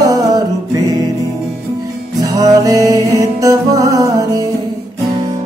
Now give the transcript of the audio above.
रुपेरी झाले तवारे.